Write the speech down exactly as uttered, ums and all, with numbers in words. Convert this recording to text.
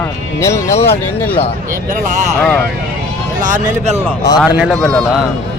నెల నెల అంటే ఎన్ని నెలలు? ఏ పిల్లలా? ఆ, ఆరు నెలలు పిల్లలు. ఆరు నెలల పిల్లలా?